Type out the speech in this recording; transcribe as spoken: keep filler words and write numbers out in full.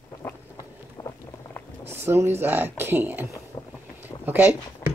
As soon as I can. Okay?